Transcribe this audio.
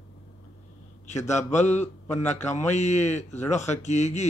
چې دبل په ناکامۍ یې زړه ښه کېږي.